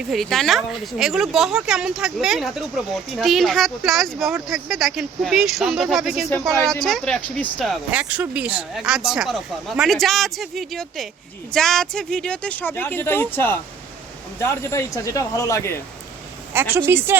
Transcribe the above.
Delivery, তাই না? এগুলো বহর কেমন থাকবে? 3 হাতের উপরে বহর, 3 হাত প্লাস বহর থাকবে। দেখেন খুবই সুন্দরভাবে কিন্তু করা আছে। মাত্র 120 টাকা। 120। আচ্ছা, মানে যা আছে ভিডিওতে, যা আছে ভিডিওতে সবই কিন্তু ইচ্ছা, যার যেটা ইচ্ছা, যেটা ভালো লাগে। 120 টাকা।